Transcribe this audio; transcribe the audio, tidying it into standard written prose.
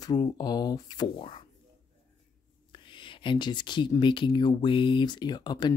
Through all four. And just keep making your waves, your up and